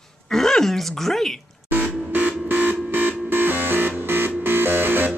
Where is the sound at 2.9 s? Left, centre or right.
Right.